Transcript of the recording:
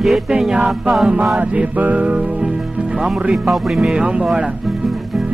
Que tem a fama de bom. Vamos rifar o primeiro. Vambora.